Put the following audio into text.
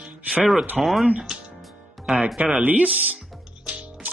Ferrothorn, Caralis.